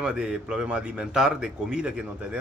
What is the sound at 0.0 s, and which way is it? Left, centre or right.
Speech, centre.